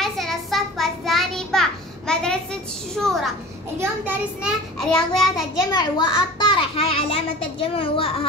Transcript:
حسن، الصف الثاني باء، مدرسة الشورى. اليوم درسنا رياضيات الجمع والطرح. هاي علامة الجمع.